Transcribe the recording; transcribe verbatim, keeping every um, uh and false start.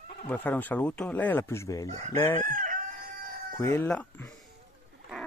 Vuoi fare un saluto? Lei è la più sveglia. Lei, quella.